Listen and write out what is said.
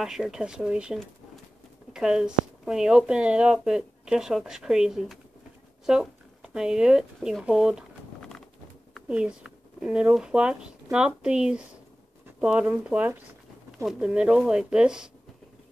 Your tessellation, because when you open it up, it just looks crazy. So, how you do it, you hold these middle flaps, not these bottom flaps, hold the middle like this.